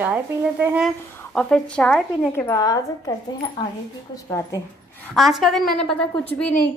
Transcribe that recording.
चाय पी लेते हैं और फिर चाय पीने के बाद करते हैं आगे की कुछ बातें। आज का दिन मैंने पता कुछ भी नहीं।